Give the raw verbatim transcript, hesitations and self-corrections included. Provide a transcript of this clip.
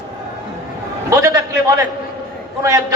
বুঝে থাকলে বলেন, কোন একজন।